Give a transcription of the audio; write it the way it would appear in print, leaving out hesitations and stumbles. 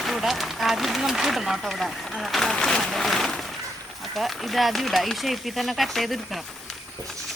ഇവിടെ ആദ്യം ഇത് നമുക്ക് ഇടണം കേട്ടോ. ഇവിടെ അതാണ് ചെയ്യാൻ പറ്റുള്ളൂ. അപ്പോൾ ഇതാദ്യം ഇടാം. ഈ ഷേപ്പിൽ തന്നെ കട്ട് ചെയ്തെടുക്കണം.